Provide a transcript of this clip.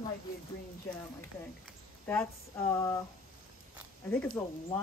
Might be a green gem, I think. That's, I think it's a